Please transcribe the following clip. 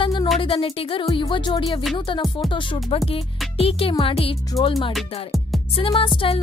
ನೋಡಿದ ನೆಟ್ಟಿಗರು ಯುವ ಜೋಡಿಯ ವಿನೂತನ ಫೋಟೋಶೂಟ್ ಬಗ್ಗೆ ಟೀಕೆ ಮಾಡಿ ಟ್ರೋಲ್ ಮಾಡಿದ್ದಾರೆ. Cinema style.